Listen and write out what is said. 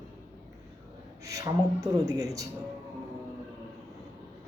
সামর্থ্যের অধিকারী ছিল।